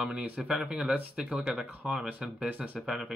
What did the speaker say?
Nominees. If anything, let's take a look at economists and business, if anything.